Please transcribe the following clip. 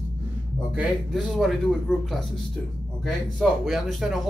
Okay, this is what I do with group classes too. Okay, so we understand a whole.